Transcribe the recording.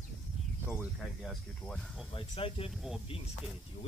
So we kindly ask you to watch. Overexcited or being scared. You